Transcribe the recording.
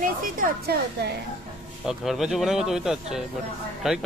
से तो अच्छा होता है। और घर में जो बनाएगा तो वही तो अच्छा है, बट ट्राई।